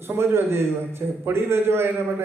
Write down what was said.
સમજવા જેવી વાત છે. પડી ન જવાય એના માટે.